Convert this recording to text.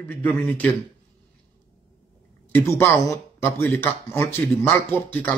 République Dominicaine. Epi ou pa wont, w ap rele on seri de malpwòpte.